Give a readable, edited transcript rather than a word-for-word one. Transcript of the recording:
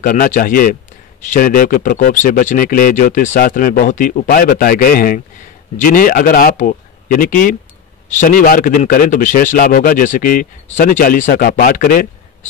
करना चाहिए। शनिदेव के प्रकोप से बचने के लिए ज्योतिष शास्त्र में बहुत ही उपाय बताए गए हैं, जिन्हें अगर आप यानी कि शनिवार के दिन करें तो विशेष लाभ होगा। जैसे कि शनि चालीसा का पाठ करें।